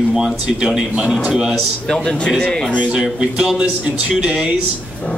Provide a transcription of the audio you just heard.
Want to donate money to us. Filmed in 2 days. It is a fundraiser. We filmed this in 2 days.